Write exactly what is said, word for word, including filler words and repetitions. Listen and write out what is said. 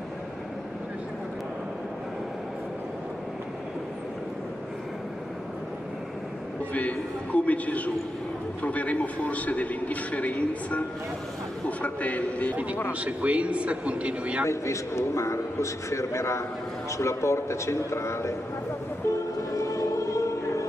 Dove, come Gesù, troveremo forse dell'indifferenza o fratelli, e di conseguenza continuiamo. Il Vescovo Marco si fermerà sulla porta centrale.